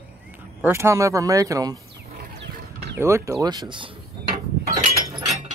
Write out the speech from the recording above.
First time ever making them. They look delicious.